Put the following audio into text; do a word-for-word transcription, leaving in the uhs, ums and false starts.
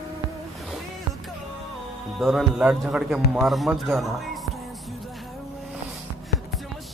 दोनों लड़ झगड़ के मार मत जाना।